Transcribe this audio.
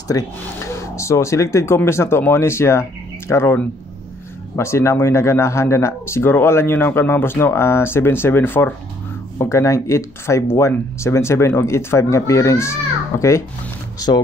3. So selected combis na to mao ni siya karon. Basin na mo'y naganahan na siguro alam niyo na kan mga boss no, 774 og kanang 851, 77 og 85 nga pairings. Okay? So.